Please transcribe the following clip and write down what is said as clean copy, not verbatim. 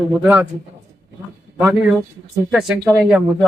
Mudiraj మరియు చింత శంకరయ్య.